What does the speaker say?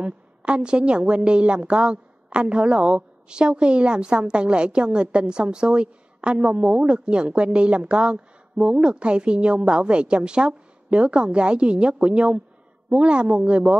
Anh sẽ nhận Wendy làm con. Anh thổ lộ, sau khi làm xong tang lễ cho người tình xong xuôi, anh mong muốn được nhận Wendy làm con, muốn được thay Phi Nhung bảo vệ chăm sóc đứa con gái duy nhất của Nhung, muốn là một người bố.